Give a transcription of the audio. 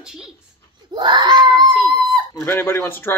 Cheese. What? Cheese. If anybody wants to try